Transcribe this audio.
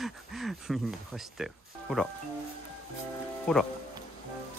耳が走ったよ。ほらほら。